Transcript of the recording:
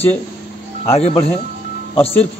आगे बढ़ें और सिर्फ।